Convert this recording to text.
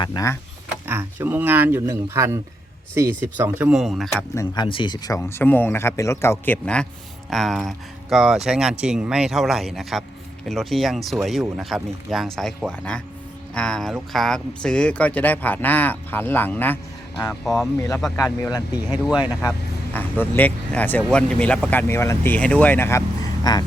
นะ ชั่วโมงงานอยู่ 1,042 ชั่วโมงนะครับ 1,042 ชั่วโมงนะครับ เป็นรถเก่าเก็บนะ ก็ใช้งานจริงไม่เท่าไหร่นะครับ เป็นรถที่ยังสวยอยู่นะครับนี่ยางซ้ายขวานะ ลูกค้าซื้อก็จะได้ผ่านหน้าผ่านหลังนะ พร้อมมีรับประกันมี warranty ให้ด้วยนะครับ รถเล็กเสี่ยอ้วนจะมีรับประกันมี warranty ให้ด้วยนะครับ